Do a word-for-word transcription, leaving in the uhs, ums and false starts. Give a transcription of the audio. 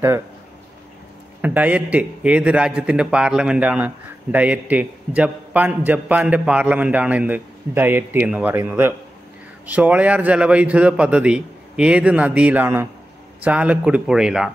Diet ഏത് രാജ്യത്തിന്റെ പാർലമെൻറ്റാണ്? Diet Japan ജപ്പാന്റെ പാർലമെൻറ്റാണ് എന്ത് ഡയറ്റ് എന്ന് പറയുന്നത്. ഷോളയാർ ജലവൈദ്യുത പദ്ധതി ഏത് നദിയിലാണ്? ചാലക്കുടി പുഴയിലാണ്.